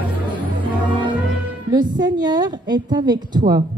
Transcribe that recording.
Le Seigneur est avec toi.